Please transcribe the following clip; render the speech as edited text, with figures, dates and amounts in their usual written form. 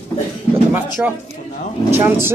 Got the match off. Chance.